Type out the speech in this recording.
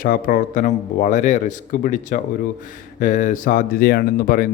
രക്ഷാപ്രവർത്തനം വളരെ റിസ്ക് പിടിച്ച ഒരു സാധ്യതയാണെന്ന് പറയുന്നു.